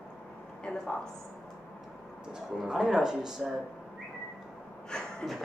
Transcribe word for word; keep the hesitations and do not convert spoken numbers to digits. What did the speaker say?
And the false. That's cool. I don't even know what she just said.